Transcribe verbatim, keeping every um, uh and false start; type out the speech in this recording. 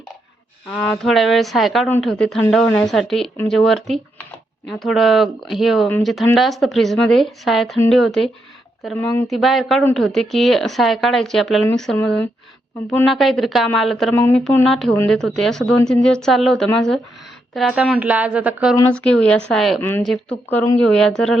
थोड्या वेळ साय काढून ठेवते थंड होण्यासाठी, म्हणजे वरती थोडं हे म्हणजे थंड असतं फ्रीजमध्ये, साय थंडी होते, तर मग ती बाहेर काढून ठेवते की साय काढायची आपल्याला मिक्सरमधून. पण पुन्हा काहीतरी काम आलं तर मग मी पुन्हा ठेवून देत होते. असं दोन तीन दिवस चाललं होतं माझं. तर आता म्हटलं आज आता करूनच घेऊया साय, म्हणजे तूप करून घेऊया. जर.